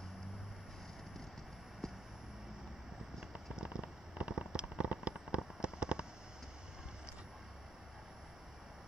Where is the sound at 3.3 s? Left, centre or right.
Centre.